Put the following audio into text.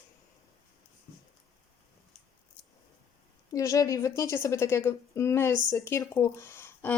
Jeżeli wytniecie sobie tak jak my z kilku